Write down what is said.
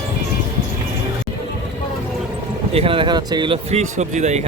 এখানে দেখা যাচ্ছে এগুলো ফ্রি সবজি দেয় এখানে।